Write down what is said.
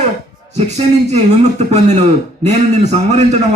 శిక్ష నుంచి విముక్తి పొందినవు. నేను నిన్ను సంహరించడం.